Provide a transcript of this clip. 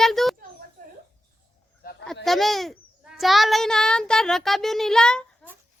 તું તમે ચા લઈને આયા ને તાર રકાબ્યું નહીં લા.